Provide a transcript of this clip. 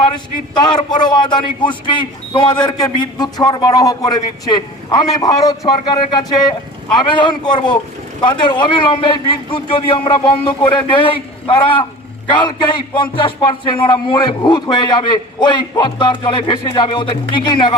পারিসনি, তারপরেও আদানি গোষ্ঠী তোমাদেরকে বিদ্যুৎ সরবরাহ করে দিচ্ছে। আমি ভারত সরকারের কাছে আবেদন করব, তাদের অবিলম্বে বিদ্যুৎ যদি আমরা বন্ধ করে দেই, তারা কালকেই 50% ওরা মরে ভূত হয়ে যাবে, ওই পদ্মার জলে ভেসে যাবে, ওদের টিকি নাগা।